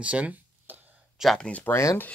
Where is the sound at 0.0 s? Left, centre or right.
Right.